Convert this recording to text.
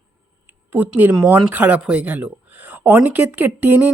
পুতনির মন খারাপ হয়ে গেল। অনিকেতকে টেনে।